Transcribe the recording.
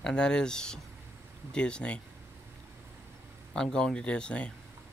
And that is Disney. I'm going to Disney.